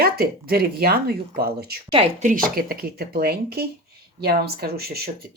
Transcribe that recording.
Взяти дерев'яною паличкою. Чай трішки такий тепленький. Я вам скажу, що